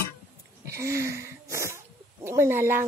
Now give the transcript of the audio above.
Di man na lang.